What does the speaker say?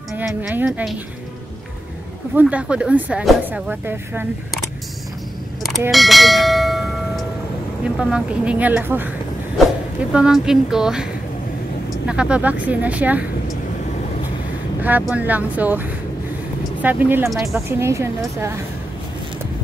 Ayan, ngayon ay pupunta ako doon sa ano, sa Waterfront Hotel dahil yung pamangkin, hiningal ako. Yung pamangkin ko, nakapabaksin na siya kahapon lang. So sabi nila may vaccination daw sa